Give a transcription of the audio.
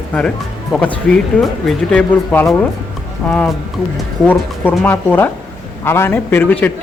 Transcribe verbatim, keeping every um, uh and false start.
ఇస్తున్నారు. ఒక sweet, vegetable pulao, కూర, కుర్మా కూర, అలానే పెరుగు చట్నీ.